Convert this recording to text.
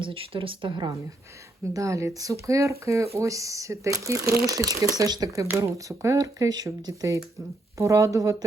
За 400 грамів. Далі цукерки, ось такі трошечки все ж таки беру цукерки, щоб дітей порадувати.